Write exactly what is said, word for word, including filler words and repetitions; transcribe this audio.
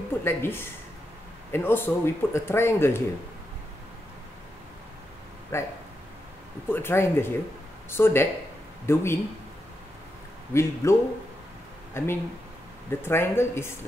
Put like this, and also we put a triangle here, right? We put a triangle here so that the wind will blow. I mean, the triangle is.